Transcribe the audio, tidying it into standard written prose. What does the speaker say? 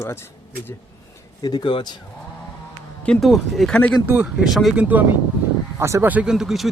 আছে, এই যে এদিকেও আছে। কিন্তু এখানে কিন্তু এর সঙ্গে কিন্তু আমি আশেপাশে কিন্তু কিছু।